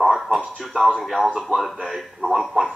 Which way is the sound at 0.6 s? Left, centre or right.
Centre.